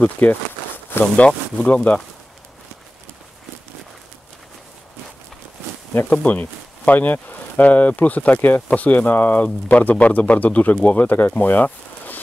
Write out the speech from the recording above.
Krótkie rondo. Wygląda jak to buni. Fajnie. Plusy takie, pasuje na bardzo, bardzo, bardzo duże głowy, tak jak moja.